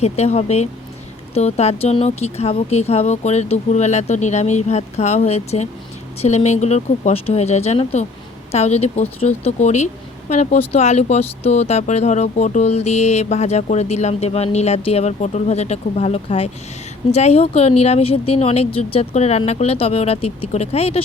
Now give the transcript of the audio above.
খেতে হবে। তো তার জন্য কি খাবো কি খাবো করে দুপুরবেলা তো নিরামিষ ভাত খাওয়া হয়েছে। ছেলে মেয়েগুলোর খুব কষ্ট হয়ে যায় জানো তো। তাও যদি পোস্ত টোস্ত করি, মানে পোস্ত, আলু পোস্ত, তারপরে ধরো পটল দিয়ে ভাজা করে দিলাম, দেবা নীলাদ্রি আবার পটল ভাজাটা খুব ভালো খায়। যাই হোক, নিরামিষের দিন অনেক জুতজাত করে রান্না করলে তবে ওরা তৃপ্তি করে খায়। এটা।